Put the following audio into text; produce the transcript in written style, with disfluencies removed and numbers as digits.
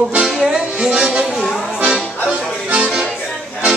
Yeah.